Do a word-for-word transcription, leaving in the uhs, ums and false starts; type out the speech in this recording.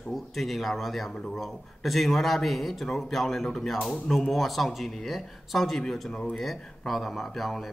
ကိုကြိမ်ကြိမ်လာ run တရားမလိုတော့ဘူး။တစ်ချိန် run ထားပြီးရင်ကျွန်တော်တို့အပြောင်းလဲလုပ်သမျှကို nodemon ကစောင့်ကြည့်နေတယ်စောင့်ကြည့်ပြီးတော့ကျွန်တော်တို့ရဲ့ browser မှာအပြောင်းလဲ။